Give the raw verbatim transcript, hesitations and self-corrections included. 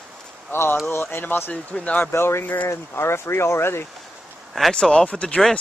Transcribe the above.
Oh, a little animosity between our bell ringer and our referee already. Axel off with the dress.